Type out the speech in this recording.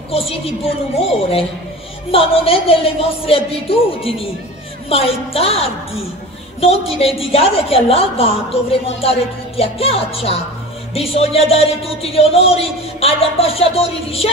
Così di buon umore, ma non è nelle vostre abitudini, ma è tardi. Non dimenticate che all'alba dovremo andare tutti a caccia. Bisogna dare tutti gli onori agli ambasciatori di.